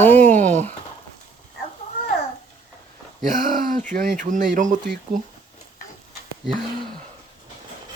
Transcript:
어. 야, 주연이 좋네. 이런 것도 있고. 야.